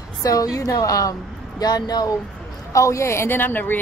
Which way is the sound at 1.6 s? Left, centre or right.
Left.